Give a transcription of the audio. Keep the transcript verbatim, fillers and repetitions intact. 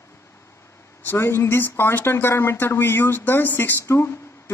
So in this constant current method we use the six to.